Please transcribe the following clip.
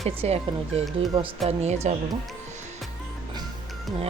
এখন ওই যে 2 বস্তা নিয়ে যাব।